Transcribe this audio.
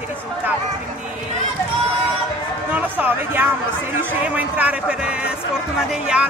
Risultati, quindi non lo so, vediamo se riusciremo a entrare per sfortuna degli altri.